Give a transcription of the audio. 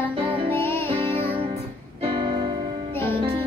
Moment. Taking.